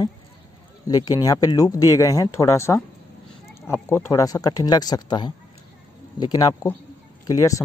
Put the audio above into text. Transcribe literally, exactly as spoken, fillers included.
लेकिन यहाँ पे लूप दिए गए हैं, थोड़ा सा आपको थोड़ा सा कठिन लग सकता है, लेकिन आपको क्लियर।